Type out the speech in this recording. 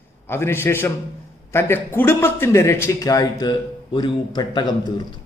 അതിനുശേഷം തന്റെ കുടുംബത്തിന്റെ രക്ഷയ്ക്കായിട്ട് ഒരു പെട്ടകം തീർത്തു.